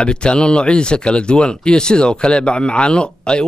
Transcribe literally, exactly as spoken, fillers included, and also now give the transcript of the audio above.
Cabitaano noocyadiisa kala duwan iyo sidoo kale macmacaano ay.